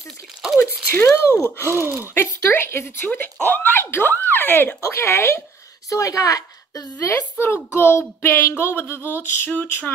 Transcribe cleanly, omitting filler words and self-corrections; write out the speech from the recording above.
Oh, it's two. It's three. Is it two or three? Oh my God. Okay. So I got this little gold bangle with a little chew.